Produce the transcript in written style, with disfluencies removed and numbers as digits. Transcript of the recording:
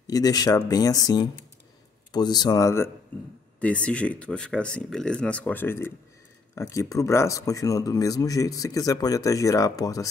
E deixar bem assim, posicionada desse jeito. Vai ficar assim, beleza? Nas costas dele. Aqui pro braço, continua do mesmo jeito. Se quiser pode até girar a porta.